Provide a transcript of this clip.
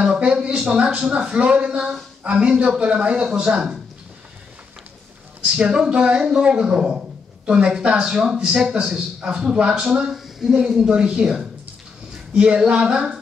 Λιανοπέδιο ή στον άξονα Φλώρινα, Αμύνταιο, Πτολεμαΐδα, Κοζάνη. Σχεδόν το 1/8 των εκτάσεων της έκτασης αυτού του άξονα είναι λιγνιτορυχεία. Η Ελλάδα